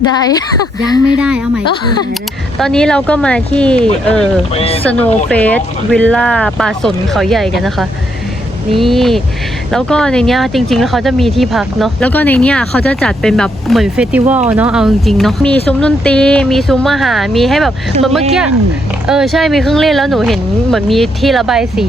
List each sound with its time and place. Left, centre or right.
1.2 s speech: centre
4.5 s speech: left
4.9 s speech: centre